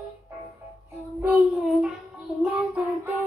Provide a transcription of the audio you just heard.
Another day.